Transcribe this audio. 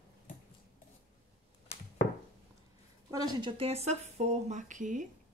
Agora, gente, eu tenho essa forma aqui.